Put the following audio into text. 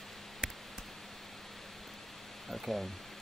Okay.